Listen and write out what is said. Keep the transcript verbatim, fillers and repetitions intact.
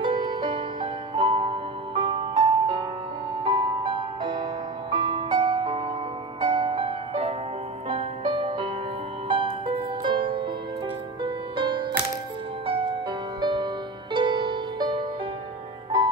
(no speech)